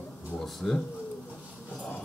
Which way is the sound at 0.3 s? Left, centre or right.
Centre.